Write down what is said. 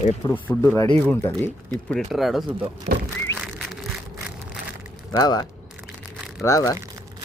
ఎప్పుడు ఫుడ్ రెడీగా ఉంటుంది. ఇప్పుడు ఎట్లా రాడో చూద్దాం. రావా రావా?